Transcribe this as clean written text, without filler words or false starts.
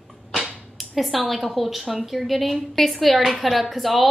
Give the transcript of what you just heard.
It's not like a whole chunk you're getting. Basically already cut up because all